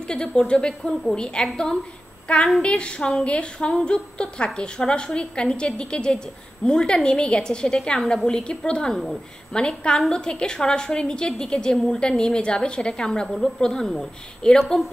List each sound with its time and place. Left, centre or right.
0.0 s a woman's voice: centre